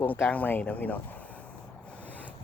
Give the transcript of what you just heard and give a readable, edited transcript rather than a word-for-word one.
โกงกางใหม่นะพี่น้อง